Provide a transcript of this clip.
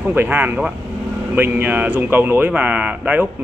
Không phải hàn các bạn. Mình dùng cầu nối và đai ốc.